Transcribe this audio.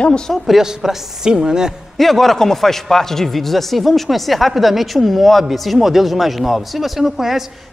Só o preço para cima, né? E agora, como faz parte de vídeos assim, vamos conhecer rapidamente o Mobi, esses modelos mais novos. Se você não conhece,